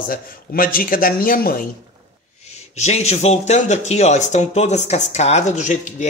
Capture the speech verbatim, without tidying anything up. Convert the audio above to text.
Uma dica da minha mãe. Gente, voltando aqui, ó, estão todas cascadas do jeito que